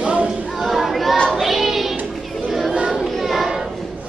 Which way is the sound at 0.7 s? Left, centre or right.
Centre.